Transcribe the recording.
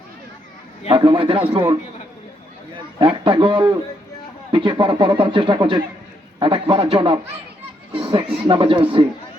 আক্রমণে দিনাজপুর, একটা গোল পিছিয়ে পড়ার চেষ্টা করছে অ্যাটাক করার জন্য 6 নাম্বার জার্সি।